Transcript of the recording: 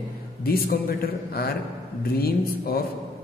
This computer are dreams of.